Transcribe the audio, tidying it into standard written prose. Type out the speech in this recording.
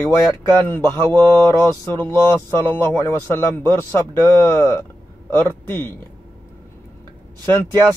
Riwayatkan bahawa Rasulullah sallallahu alaihi wasallam bersabda, ertinya, sentiasa.